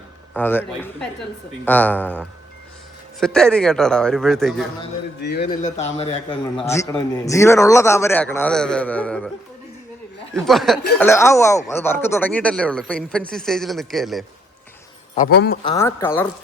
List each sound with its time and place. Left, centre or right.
0.3 s speech: centre
3.2 s speech: centre
5.4 s a man's voice: left
6.6 s speech: centre
10.3 s speech: centre
15.1 s speech: left
15.6 s speech: centre